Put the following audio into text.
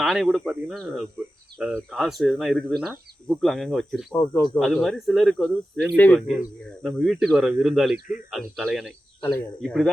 நானே கூட பார்த்தீங்கன்னா காசு எதுனா இருக்குதுன்னா புக்கில் அங்கங்கே வச்சிருப்போம். அது மாதிரி சிலருக்கு அது சேமிப்பு வங்கி, நம்ம வீட்டுக்கு வர விருந்தாளிக்கு அது தலையணை. தலையணை. இப்படிதான்.